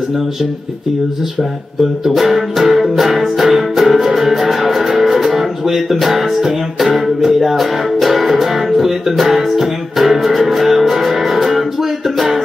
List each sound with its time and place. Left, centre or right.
2.0 s music: centre